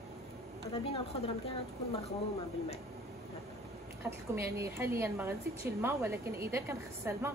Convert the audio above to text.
ماذا بينا الخضرة نتاعنا تكون مغمومه بالماء. قلت لكم يعني حاليا ما غنزيدش الماء، ولكن إذا كان خصها الماء.